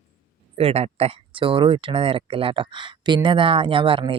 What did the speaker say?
ഇടട്ടെ. ചോറ് ഊറ്റണ തിരക്കില്ല കേട്ടോ. പിന്നെ അതാ ഞാൻ പറഞ്ഞില്ലേ.